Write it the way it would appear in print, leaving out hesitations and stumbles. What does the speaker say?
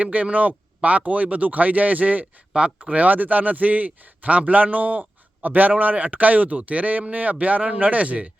કેમ કે એમનો પાક હોય બધું ખાઈ જાય છે, પાક રહેવા દેતા નથી. થાંભલાનો અભયારણ્ય અટકાયું હતું ત્યારે એમને અભયારણ્ય નડે છે.